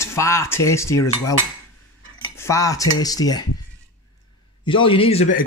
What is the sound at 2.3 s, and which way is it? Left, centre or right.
Cutlery, centre.